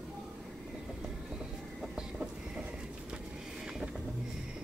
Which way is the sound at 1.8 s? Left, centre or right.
Centre.